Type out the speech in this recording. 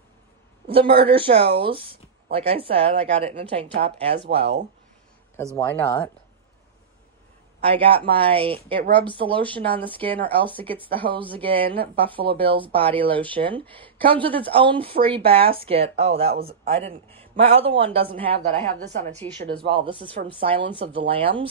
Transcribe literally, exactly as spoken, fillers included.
The Murder Shows. Like I said, I got it in a tank top as well. 'Cause why not? I got my It Rubs the Lotion on the Skin or Else It Gets the Hose Again Buffalo Bills Body Lotion. Comes with its own free basket. Oh, that was, I didn't, my other one doesn't have that. I have this on a t-shirt as well. This is from Silence of the Lambs.